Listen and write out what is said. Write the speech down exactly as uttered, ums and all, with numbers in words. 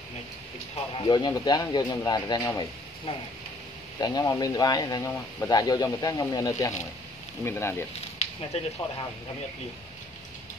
មិនតិចថតហើយ យកខ្ញុំទៅផ្ទះយកខ្ញុំទៅផ្ទះខ្ញុំហី ហ្នឹង តែខ្ញុំអត់មានបាយតែខ្ញុំបើតែយកខ្ញុំទៅផ្ទះខ្ញុំមាននៅផ្ទះហ្នឹងមានតាណាទៀត ណែចេញទៅថតហើយថាមានអត់ភ្លៀង។